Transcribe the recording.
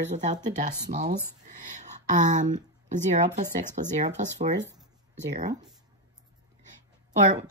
Without the decimals. 0 plus 6 plus 0 plus 4 is 0. Or